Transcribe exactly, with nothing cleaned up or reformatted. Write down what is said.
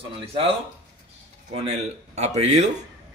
Personalizado con el apellido.